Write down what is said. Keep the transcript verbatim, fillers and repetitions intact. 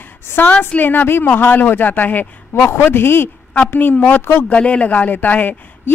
सांस लेना भी मुहाल हो जाता है। वो खुद ही अपनी मौत को गले लगा लेता है।